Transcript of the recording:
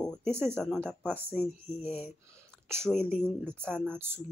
This is another person here trailing Lutana to